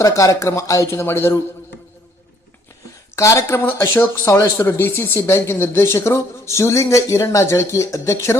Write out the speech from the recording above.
ಕಾರ್ಯಕ್ರಮ ಆಯೋಜನೆ ಮಾಡಿದರು. ಕಾರ್ಯಕ್ರಮದ ಅಶೋಕ್ ಸಾವಳೇಶ್ವರ ಡಿಸಿಸಿ ಬ್ಯಾಂಕಿನ ನಿರ್ದೇಶಕರು, ಶಿವಲಿಂಗ ಈರಣ್ಣ ಜಳಕಿ ಅಧ್ಯಕ್ಷರು.